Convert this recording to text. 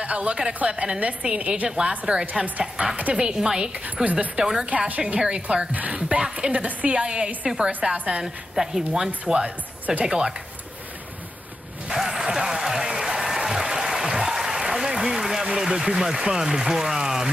A look at a clip, and in this scene, Agent Lassiter attempts to activate Mike, who's the stoner cash and carry clerk, back into the CIA super assassin that he once was. So take a look. I think he was having a little bit too much fun before.